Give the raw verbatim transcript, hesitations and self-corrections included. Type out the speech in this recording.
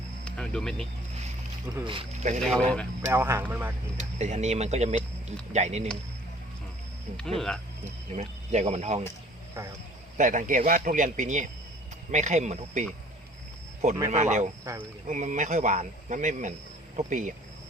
เอาดูเม็ดนี้ อื้อหือ แต่ชะนี ไปเอาไปเอาหางมันมากินกัน แต่ชะนีมันก็จะเม็ดใหญ่นิดนึง อืมเหรอ เห็นไหมใหญ่กว่าหมอนทอง ใช่ครับ แต่สังเกตว่าทุเรียนปีนี้ ไม่เข้มเหมือนทุกปี ฝนมันมาเร็ว ใช่ มันไม่ค่อยหวาน มันไม่เหมือนทุกปีอะ